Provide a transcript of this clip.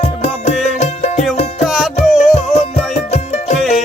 ভবে কেউ কারো নয় দুঃখে।